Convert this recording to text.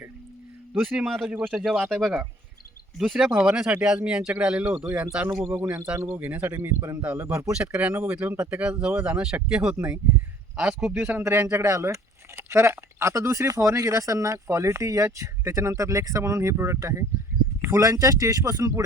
दुसरी महत्त्वाची गोष्ट, जेव्हा आता बघा, दुसऱ्या फवारण्यासाठी आज मी यांच्याकडे आलेलो होतो. यांचा अनुभव बघून, यांचा अनुभव घेण्यासाठी मी इथपर्यंत आलो. भरपूर शेतकरी अनुभव घेतले, पण प्रत्येकाजवळ जाणं शक्य होत नाही. आज खूप दिवसानंतर यांच्याकडे आलो आहे. तर आता दुसरी फवारणी घेत असताना क्वालिटी एच, त्याच्यानंतर लेक्सा म्हणून हे प्रोडक्ट आहे. फुलांच्या स्टेजपासून पुढे.